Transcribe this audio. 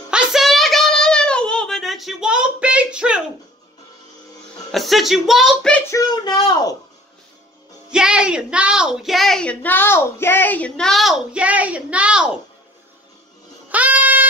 I said I got a little woman and she won't be true. I said she won't be true, no. Yay and no, yay and no, yay and no, yay and no.